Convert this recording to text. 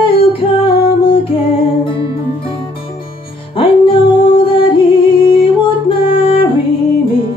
Come again. I know that he would marry me.